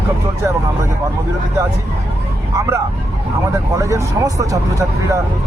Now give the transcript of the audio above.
বিক্ষোভ চলছে এবং আমরা যে কর্মবিরতিতে আছি, আমরা আমাদের কলেজের সমস্ত ছাত্রছাত্রীরা।